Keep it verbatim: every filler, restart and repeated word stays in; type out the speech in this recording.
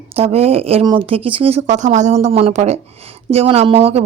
তবে এর মধ্যে কিছু কিছু কথা মাঝে মধ্যে মনে পড়ে, যেমন আম্মু আমাকে।